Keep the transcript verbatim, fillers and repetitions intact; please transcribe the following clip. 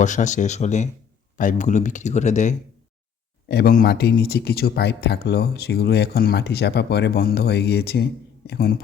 বর্ষা শেষ হলে পাইপগুলো বিক্রি করে দেয় এবং মাটির নিচে কিছু পাইপ থাকলেও সেগুলো এখন মাটি চাপা পড়ে বন্ধ হয়ে গিয়েছে। এখন।